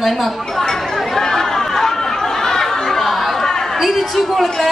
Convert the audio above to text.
禮物。呢啲朱古力咧。